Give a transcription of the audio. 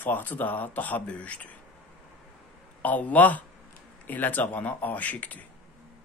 Mükafatı da daha böyükdür. Allah elə cavana aşiqdir.